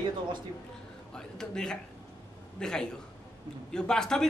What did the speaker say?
यो त अस्ति होइन त देखाइयो यो वास्तविक।